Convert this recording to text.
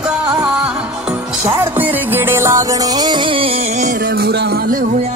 शहर तेरे गेड़े लागणे रे बुरा हाल होया।